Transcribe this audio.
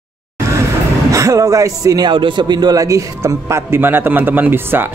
Halo guys, ini Audio Shop Indo lagi, tempat dimana teman-teman bisa